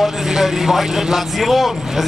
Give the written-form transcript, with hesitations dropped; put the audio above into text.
Ist über die weitere Platzierung.